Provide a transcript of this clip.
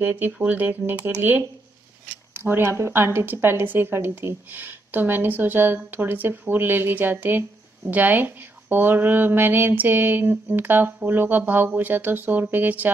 गई थी फूल देखने के लिए और यहाँ पे आंटी जी पहले से ही खड़ी थी, तो मैंने सोचा थोड़े से फूल ले ली जाए। और मैंने इनसे इनका फूलों का भाव पूछा तो 100 रुपये के 4।